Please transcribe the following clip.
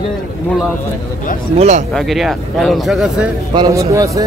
মূলা আছে। মূলা। باقي ريال. পালং শাক আছে। পালং টমেটো আছে।